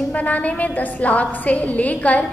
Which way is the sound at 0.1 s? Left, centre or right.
Left.